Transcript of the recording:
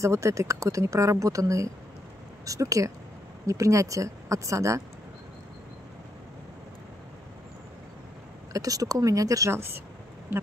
Вот этой какой-то непроработанной штуки, непринятия отца, да, эта штука у меня держалась.